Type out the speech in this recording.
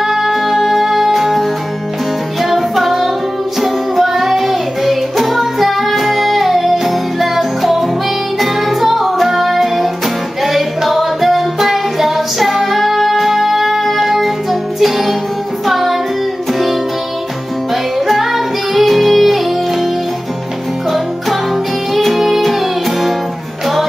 อย่าฝังฉันไว้ในหัวใจ และคงไม่นานเท่าไร ได้โปรดเดินไปจากฉันจงทิ้งฝันที่มีไม่รักดี คนคนนี้ โปรด